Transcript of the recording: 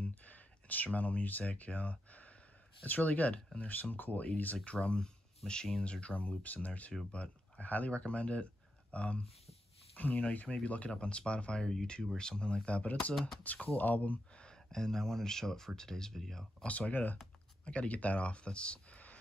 Instrumental music. It's really good, and there's some cool 80s like drum machines or drum loops in there too, but I highly recommend it. You know, you can maybe look it up on Spotify or YouTube or something like that, but it's a cool album, and I wanted to show it for today's video. Also, I gotta get that off. That's